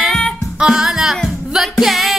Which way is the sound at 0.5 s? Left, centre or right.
Centre.